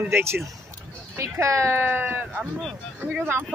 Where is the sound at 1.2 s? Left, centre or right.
Right.